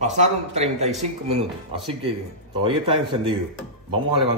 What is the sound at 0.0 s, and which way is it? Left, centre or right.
Speech, centre.